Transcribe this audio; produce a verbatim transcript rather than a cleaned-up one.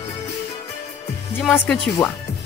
Dis-moi ce que tu vois.